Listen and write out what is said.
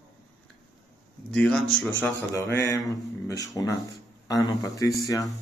דירת 3 חדרים בשכונת אנו פטיסיה.